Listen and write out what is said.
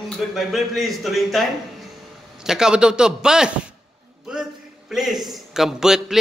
My birthplace is Teluk Intan. Cakap betul-betul, birth. Birthplace. Bukan bird place.